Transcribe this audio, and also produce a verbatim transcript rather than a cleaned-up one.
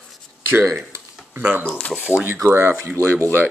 Okay, remember, before you graph, you label that.